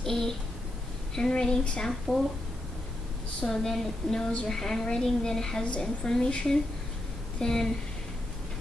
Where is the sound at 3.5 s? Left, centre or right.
Centre.